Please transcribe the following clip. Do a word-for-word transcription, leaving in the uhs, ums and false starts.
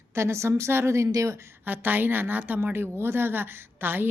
ತನ್ನ ಸಂಸಾರದ ಹಿಂದೆ ಆ ತಾಯಿನ ಅನಾಥ ಮಾಡಿ ಹೋದಾಗ ತಾಯಿ.